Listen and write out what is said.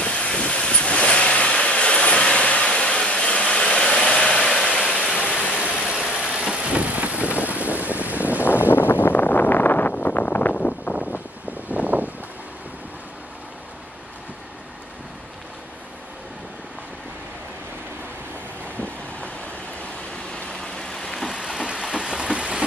(no speech)